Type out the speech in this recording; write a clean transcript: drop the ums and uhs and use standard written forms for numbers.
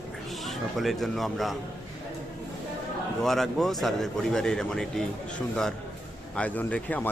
সকলের জন্য আমরা দোয়া রাখবো। স্যারদের পরিবারের এমন একটি সুন্দর আয়োজন রেখে।